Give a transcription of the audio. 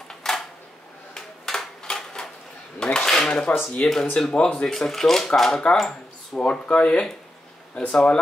Next है मेरे पास ये पेंसिल बॉक्स, देख सकते हो कार का, स्वॉट का, ये ऐसा वाला।